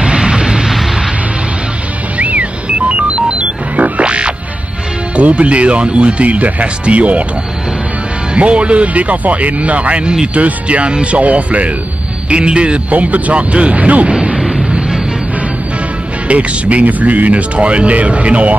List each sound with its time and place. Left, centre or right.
0.0 s a sound: right
2.1 s music: right
4.0 s music: right
5.1 s speech: right
8.4 s a man's voice: right
14.3 s music: centre
14.7 s vehicle: right
16.3 s speech: right